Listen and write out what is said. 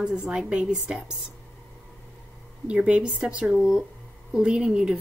Is like baby steps. Your baby steps are leading you to